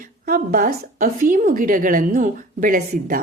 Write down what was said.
ಅಬ್ಬಾಸ್ ಅಫೀಮು ಗಿಡಗಳನ್ನು ಬೆಳೆಸಿದ್ದ.